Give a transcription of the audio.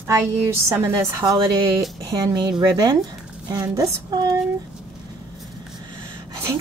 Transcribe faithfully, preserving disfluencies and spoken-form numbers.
I used some of this holiday handmade ribbon, and this one, I think